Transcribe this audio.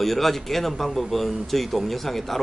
여러가지 깨는 방법은 저희 동영상에 따로.